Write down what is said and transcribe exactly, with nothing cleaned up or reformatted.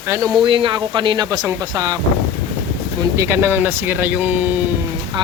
Ayan, umuwi nga ako kanina, basang-basa ako. Muntikan na nga nasira yung.